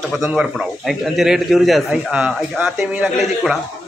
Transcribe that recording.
ಪತ್ತೊಂದು ಬರ್ಪುಣವು. ಅಂಚೆ ರೇಟ್ ಚೂರು ಜಾಸ್ತಿ. ಆತೆ ಮೀನಾಗ್ಲೇ ದಿಕ್ಕುಡ.